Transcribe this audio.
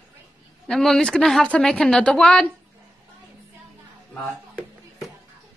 Now Mummy's gonna have to make another one. No.